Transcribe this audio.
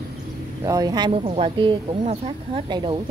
Rồi 20 phần quà kia cũng phát hết đầy đủ.